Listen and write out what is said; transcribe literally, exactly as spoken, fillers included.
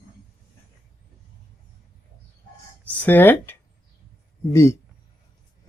Set B.